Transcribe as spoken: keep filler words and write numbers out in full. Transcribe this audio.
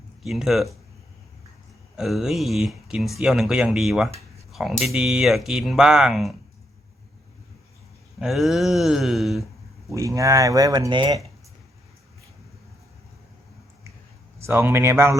กินเถอะ เอ้ย กินเสี้ยวหนึ่งก็ยังดีวะ ของดีๆอ่ะกินบ้าง เออคุยง่ายไว้วันนี้ ซองเป็นไงบ้าง